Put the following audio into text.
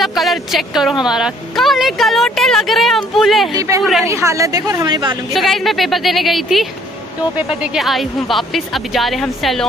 अब colour check करो हमारा, काले कलोटे लग रहे हैं हम पूरे। हमारी हालत देखो और हमारे बालों की। तो गाइस मैं पेपर देने गई थी, तो पेपर दे के आई हूँ वापस। अभी जा रहे हैं हम सैलून।